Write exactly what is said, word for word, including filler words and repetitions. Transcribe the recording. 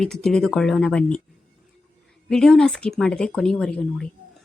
ತಿಳಿದುಕೊಳ್ಳೋಣ ಬನ್ನಿ. ವಿಡಿಯೋನ ಸ್ಕಿಪ್ ಮಾಡದೆ ಕೊನೆಯವರೆಗೂ ನೋಡಿ.